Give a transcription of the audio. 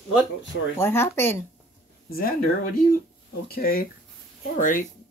What? Oh, sorry. What happened? Xander, what do you... Okay. All right.